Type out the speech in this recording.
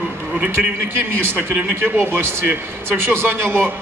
Керівники міста, керівники області, це все зайняло.